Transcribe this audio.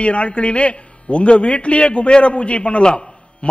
நாட்களிலே உங்க வீட்டிலேயே குபேர பூஜை பண்ணலாம்.